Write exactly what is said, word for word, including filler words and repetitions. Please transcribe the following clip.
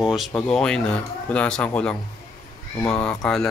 Tapos pag okay na, punasan ko lang ang mga kalat.